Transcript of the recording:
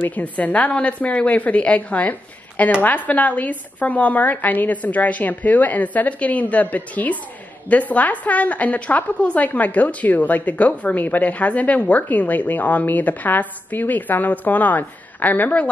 We can send that on its merry way for the egg hunt. And then last but not least, from Walmart, I needed some dry shampoo. And instead of getting the Batiste, this last time, and the Tropical's like my go-to, like the goat for me, but it hasn't been working lately on me the past few weeks. I don't know what's going on. I remember